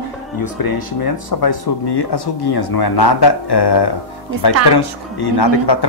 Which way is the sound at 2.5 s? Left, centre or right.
Left.